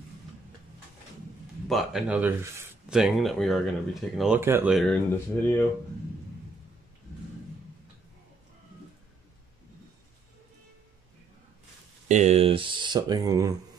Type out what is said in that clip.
But another thing that we are going to be taking a look at later in this video is something